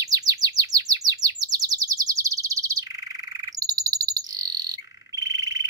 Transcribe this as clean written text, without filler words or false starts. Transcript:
(no speech)